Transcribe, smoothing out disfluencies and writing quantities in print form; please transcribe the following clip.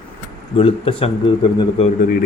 വെളുത്ത ശംഖ് തിരഞ്ഞെടുത്തവരുടെ റീഡിംഗ്.